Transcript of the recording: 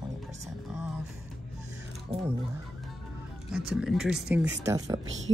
20% off. Oh, got some interesting stuff up here.